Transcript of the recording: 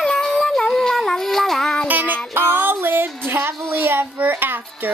And they all lived happily ever after.